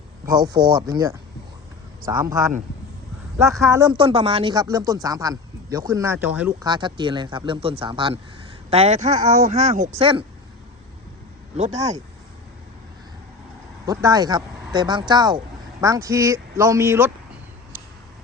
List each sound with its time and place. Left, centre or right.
0.3 s speech: centre
6.7 s a man's voice: centre
11.5 s a man's voice: right
13.8 s speech: centre